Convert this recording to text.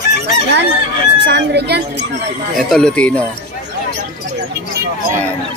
Yan, 600 yan. Ito, Lutino. Ayan.